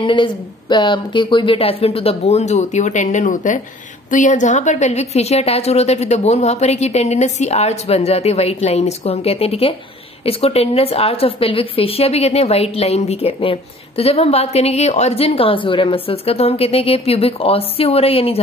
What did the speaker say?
Tendon is के कोई भी attachment to the bone जो होती है वो टेंडन होता है। तो यहाँ जहां पर pelvic fascia attach हो रहा होता है to the bone, वहां पर एक ये टेंडिनस सी आर्च बन जाती है, व्हाइट लाइन इसको हम कहते हैं, ठीक है। इसको tendinous arch of pelvic fascia भी कहते हैं, व्हाइट लाइन भी कहते हैं। तो जब हम बात करेंगे कि ओरिजिन कहाँ से हो रहा है मसल्स का, तो हम कहते हैं कि प्यूबिक ऑस से हो रहा है, यानी।